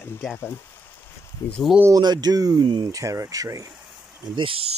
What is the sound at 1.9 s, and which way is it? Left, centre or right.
Speech, right.